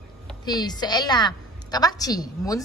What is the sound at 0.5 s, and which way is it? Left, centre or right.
A woman's voice, centre.